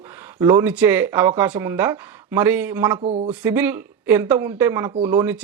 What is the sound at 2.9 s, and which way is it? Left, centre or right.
Speech, right.